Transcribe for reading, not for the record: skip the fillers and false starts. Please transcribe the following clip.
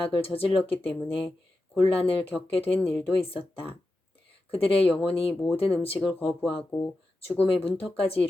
저질렀기 때문에 곤란을 겪게 된 일도 있었다. 그들의 영혼이 모든 음식을 거부하고 죽음의 문턱까지.